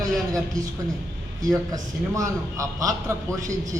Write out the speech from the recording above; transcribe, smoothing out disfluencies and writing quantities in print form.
కళ్యాణ్ గారు తీసుకుని ఈ యొక్క సినిమాను ఆ పాత్ర పోషించి.